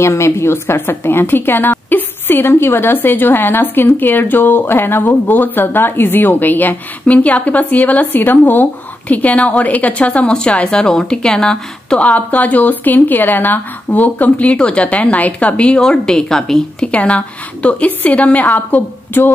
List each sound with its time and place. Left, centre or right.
0.0 s a woman's voice: left
9.1 s a woman's voice: left
12.1 s a woman's voice: left; by 16.6 s centre
16.8 s a woman's voice: left
19.2 s speech: left